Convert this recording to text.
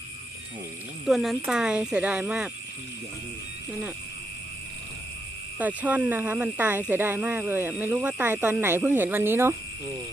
โอ้โห ตัวนั้นตายเสียดายมาก ใหญ่ด้วย นั่นน่ะปลาช่อนนะคะ มันตายเสียดายมากเลยอ่ะไม่รู้ว่าตายตอนไหนเพิ่งเห็นวันนี้เนาะ โอ้